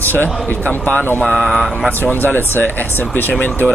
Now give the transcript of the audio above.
Il campano, ma Marzio Gonzalez è semplicemente ora